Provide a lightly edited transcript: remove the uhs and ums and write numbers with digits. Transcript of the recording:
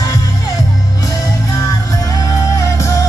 Llegar lejos.